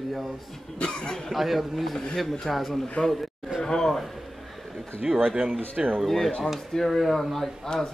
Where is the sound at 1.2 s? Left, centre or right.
Centre.